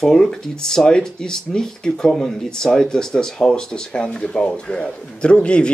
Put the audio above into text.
Volk, die Zeit ist nicht gekommen, die Zeit, dass das Haus des Herrn gebaut werde. Drugi.